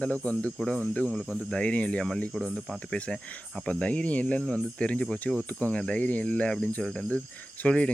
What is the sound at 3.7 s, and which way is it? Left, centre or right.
Speech, left.